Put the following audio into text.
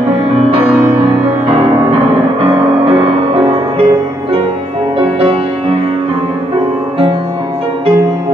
(no speech)